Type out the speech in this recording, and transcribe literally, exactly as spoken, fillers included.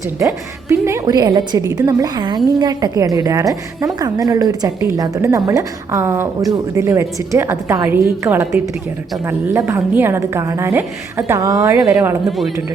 ഉണ്ട്. പിന്നെ ഒരു ഇലച്ചെടി, ഇത് നമ്മൾ ഹാങ്ങിങ് ആയിട്ടൊക്കെയാണ് ഇടാറ്. നമുക്ക് അങ്ങനെയുള്ള ഒരു ചട്ടി ഇല്ലാത്തതുകൊണ്ട് നമ്മൾ ഒരു ഇതിൽ വെച്ചിട്ട് അത് താഴേക്ക് വളർത്തിയിട്ടിരിക്കുകയാണ് കേട്ടോ. നല്ല ഭംഗിയാണത് കാണാൻ. അത് താഴെ വരെ വളർന്നു പോയിട്ടുണ്ട്.